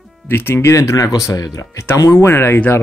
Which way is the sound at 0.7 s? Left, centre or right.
Left.